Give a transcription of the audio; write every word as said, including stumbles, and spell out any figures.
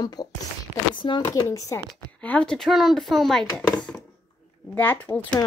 Impulse, but it's not getting sent. I have to turn on the phone by this. That will turn